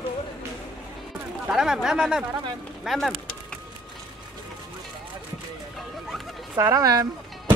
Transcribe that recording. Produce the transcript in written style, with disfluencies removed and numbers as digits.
Sara ma'am ma'am ma'am ma'am ma'am Sara ma'am.